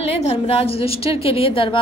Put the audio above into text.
ने धर्मराज युधिष्ठिर के लिए दरबार।